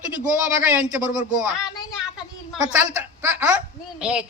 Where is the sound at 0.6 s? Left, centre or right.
Centre.